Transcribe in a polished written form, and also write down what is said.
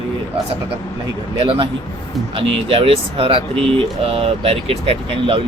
असा प्रकार कुठलाही घडलेला नाही. आणि ज्यावेळेस रात्री बॅरिकेड्स त्या ठिकाणी लावले.